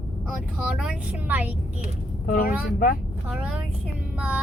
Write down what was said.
더러운 신발 입기. 더러운 신발? 더러운 신발.